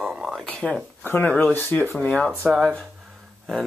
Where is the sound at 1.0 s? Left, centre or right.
Left.